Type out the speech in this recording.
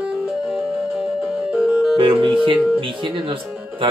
Pero mi ingenio no está.